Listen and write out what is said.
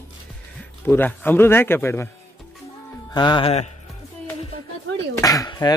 पूरा। अमरूद है क्या पेड़ में? हाँ है। तो ये अभी पक्का थोड़ी होगा। है।